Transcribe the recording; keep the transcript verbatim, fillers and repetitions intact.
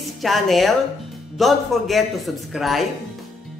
Channel, don't forget to subscribe,